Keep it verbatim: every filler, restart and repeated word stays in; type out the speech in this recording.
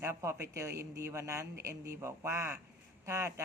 แล้วพอไปเจอ เอ็ม ดี วันนั้น เอ็ม ดี บอกว่าถ้าจะ